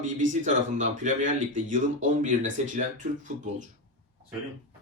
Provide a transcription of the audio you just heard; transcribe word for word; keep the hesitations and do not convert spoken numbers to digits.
B B C tarafından Premier Lig'de yılın on birine seçilen Türk futbolcu. Söyleyeyim.